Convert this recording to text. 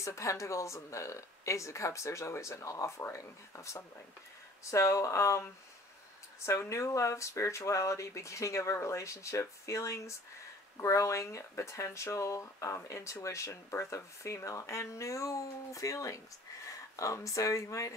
Ace of Pentacles and the Ace of Cups, there's always an offering of something. So new love, spirituality, beginning of a relationship, feelings, growing, potential, intuition, birth of a female, and new feelings. So you might